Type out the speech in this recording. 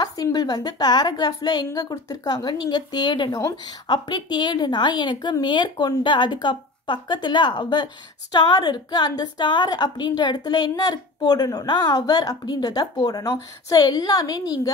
Simple வந்து பேராகிராஃபில் எங்கே கொடுத்துருக்காங்கன்னு நீங்கள் தேடணும். அப்படி தேடுனா எனக்கு மேற்கொண்ட அதுக்கு பக்கத்தில் அவர் ஸ்டார் இருக்குது. அந்த ஸ்டார் அப்படின்ற இடத்துல என்ன போடணும்னா அவர் அப்படின்றத போடணும். ஸோ எல்லாமே நீங்கள்.